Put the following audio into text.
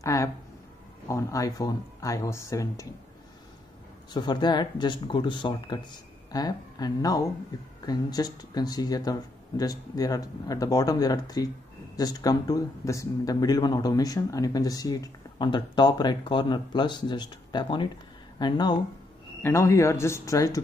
App on iPhone iOS 17. So for that, just go to Shortcuts app, and now you can see here at the bottom there are three. Just come to the middle one, automation, and you can just see it on the top right corner plus, just tap on it. And now here just try to